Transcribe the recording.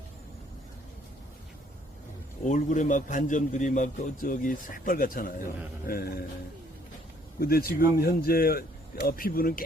얼굴에 막 반점들이 막 또 저기 새빨갛잖아요. 예. 근데 지금 현재 피부는.